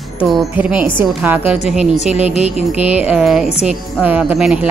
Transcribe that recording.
तो फिर मैं इसे उठाकर जो है नीचे ले गई, क्योंकि इसे अगर मैं नहला।